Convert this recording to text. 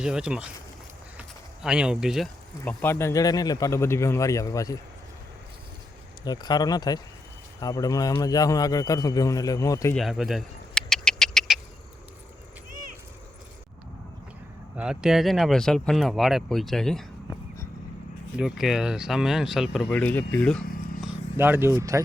છે વચમાં અહીંયા ઊભી છે, પણ પાડાને જડે નહીં એટલે પાડો બધી ભેહું વારી આવે પાછી, એટલે ખારો ના થાય. આપણે હમણાં હમણાં જાહું આગળ કરશું ભેહું એટલે મોર થઈ જાય બધા. અત્યારે છે ને આપણે સલ્ફરના વાડે પહોંચ્યા છીએ. જો કે સામે ને સલ્ફર પડ્યું છે પીળું, દાળ જેવું જ થાય.